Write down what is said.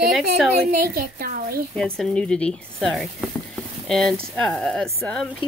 The next dolly. Naked dolly. We have some nudity, sorry. And some people.